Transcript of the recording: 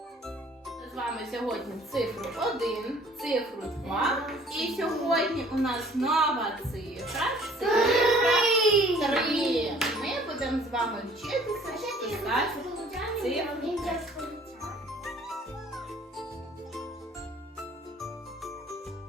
З вами сьогодні цифру 1, цифру 2. І сьогодні у нас нова цифра, цифра 3. Ми будемо з вами вчитися писати цифру 3.